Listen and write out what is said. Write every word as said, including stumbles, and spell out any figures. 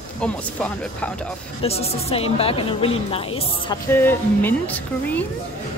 Almost four hundred pounds off. This is the same bag in a really nice, subtle mint green.